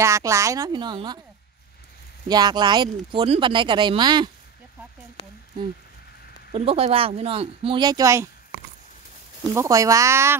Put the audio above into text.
อยากหลายเนาะพี่น้องเนาะ อยากหลาย ฝนปานใดก็ได้มา เก็บผักแข่งฝน เพิ่นบ่ค่อยว่างพี่น้อง หมู่ยายจอย เพิ่นบ่ค่อยว่าง